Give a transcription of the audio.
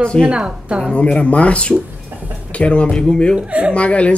Sim, Renato, tá. Meu nome era Márcio, que era um amigo meu, e Magalhães.